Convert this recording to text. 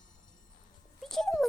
Bir kere.